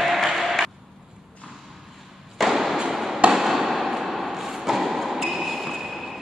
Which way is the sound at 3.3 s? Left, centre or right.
Centre.